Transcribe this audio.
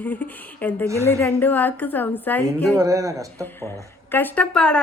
എന്തെങ്കിലും രണ്ട് വാക്ക് സംസാരിക്കാൻ. എന്ത് പറയാനാ, കഷ്ടപ്പാടാ. കഷ്ടപ്പാടാ.